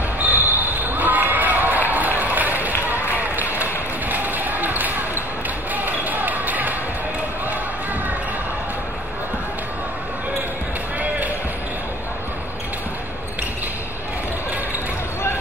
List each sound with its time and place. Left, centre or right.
0.2 s basketball bounce: right